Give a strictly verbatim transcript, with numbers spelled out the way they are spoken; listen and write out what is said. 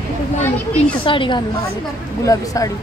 Pink साडी घालून आले, गुलाबी साडी.